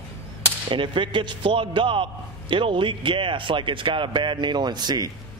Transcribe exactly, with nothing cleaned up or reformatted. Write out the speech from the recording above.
And if it gets plugged up, it'll leak gas like it's got a bad needle and seat.